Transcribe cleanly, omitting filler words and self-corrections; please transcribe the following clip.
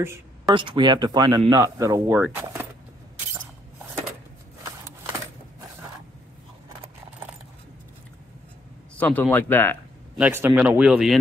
First, we have to find a nut that'll work. Something like that. Next, I'm going to wheel the